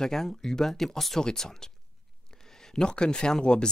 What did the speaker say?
Untergang über dem Osthorizont. Noch können Fernrohrbesitzer